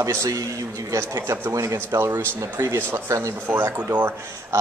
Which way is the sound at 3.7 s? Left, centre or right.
Right.